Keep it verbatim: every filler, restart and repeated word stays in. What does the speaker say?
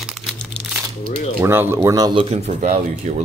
For real. We're not we're not looking for value here. We're